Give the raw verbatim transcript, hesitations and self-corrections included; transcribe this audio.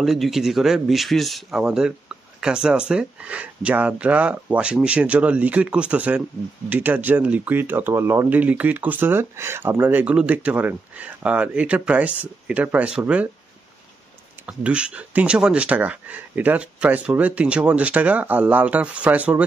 Only দুই KG করে বিশ পিস আমাদের কাছে আছে। যারা ওয়াশিং মেশিনের জন্য লিকুইড খুঁজতেছেন, ডিটারজেন্ট লিকুইড অথবা লন্ড্রি লিকুইড খুঁজতেছেন, আপনারা এগুলো দেখতে পারেন। আর এটার প্রাইস এটার প্রাইস পড়বে দুশো তিনশো পঞ্চাশ টাকা। এটার প্রাইস পড়বে তিনশো পঞ্চাশ টাকা। আর লালটার প্রাইস পড়বে।